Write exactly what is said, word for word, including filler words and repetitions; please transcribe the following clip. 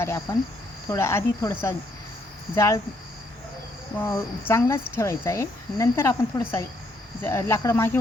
आपण थोडा आधी थोडासा जाळ चांगलाच ठेवायचा आहे. नंतर आपण थोडासा लाकडं मागे.